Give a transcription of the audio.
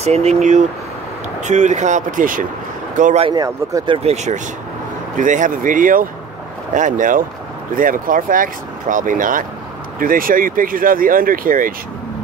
Sending you to the competition. Go right now, look at their pictures. Do they have a video? No. Do they have a Carfax? Probably not. Do they show you pictures of the undercarriage?